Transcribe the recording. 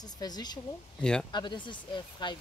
Das ist Versicherung, aber das ist frei.